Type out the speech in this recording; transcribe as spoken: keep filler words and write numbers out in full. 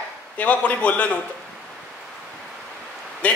तेव्हा कोणी बोललं नव्हतं.